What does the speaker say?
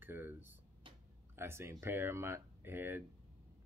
Because I seen Paramount had.